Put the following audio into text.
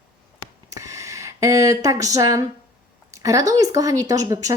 Także radą jest, kochani, to, żeby